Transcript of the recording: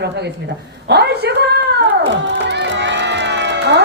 하겠습니다. 얼씨구!